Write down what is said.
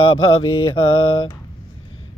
भवेह।